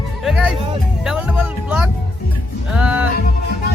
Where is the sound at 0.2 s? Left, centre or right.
Centre.